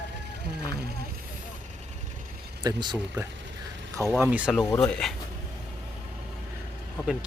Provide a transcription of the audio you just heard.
เต็มสูบเลย เขาว่ามี slow ด้วย เพราะเป็น